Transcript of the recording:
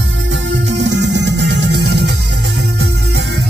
(no speech)